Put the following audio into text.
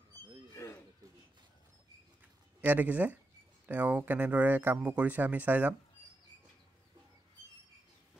এয়া দেখিছে, তেওঁ কেনেদৰে কামবোৰ কৰিছে, আমি চাই যাম।